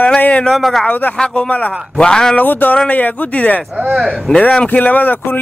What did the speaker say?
Inay noo magacowdo xaquma laha, waxaana lagu dooranayaa guddidaas nidaamkii 2000.